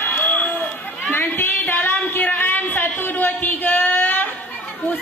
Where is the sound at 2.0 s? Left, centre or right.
Left.